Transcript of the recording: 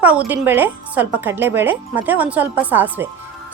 ಉದ್ದಿನಬೇಳೆ, ಸ್ವಲ್ಪ ಕಡಲೆಬೇಳೆ ಮತ್ತು ಒಂದು ಸ್ವಲ್ಪ ಸಾಸಿವೆ.